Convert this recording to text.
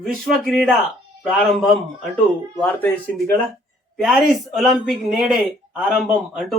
విశ్వ క్రీడ ప్రారంభం అంటూ వార్త వేసింది ఇక్కడ. ప్యారిస్ ఒలింపిక్ నేడే ఆరంభం అంటూ.